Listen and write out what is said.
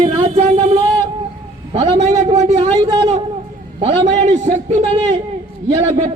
రాజ్యాంగంలో బలమైనటువంటి ఆయుధాలు, బలమైన శక్తి ఉందని ఇలా.